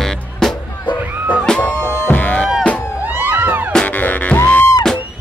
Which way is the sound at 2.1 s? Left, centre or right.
Left.